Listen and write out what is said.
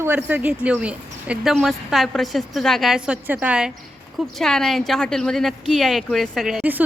वरचं घेतली हो मी. एकदम मस्त आहे, प्रशस्त जागा आहे, स्वच्छता आहे, खूप छान आहे. यांच्या हॉटेलमध्ये नक्की या एक वेळेस सगळ्या.